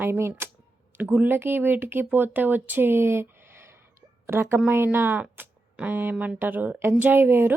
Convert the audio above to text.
I mean గుళ్ళకి వీటికి పోతే వచ్చే రకమైన ఏమంటారు ఎంజాయ్ వేరు.